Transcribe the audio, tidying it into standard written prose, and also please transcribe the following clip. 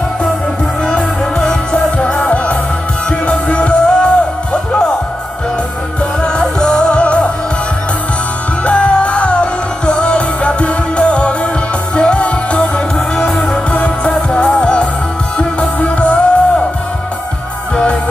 속에 흐르는 물 찾아 그곳으로 어디로 여행을 떠나요. 메아리 소리가 들려오는 계곡 속에 흐르는 물 찾아 그곳으로 여행을.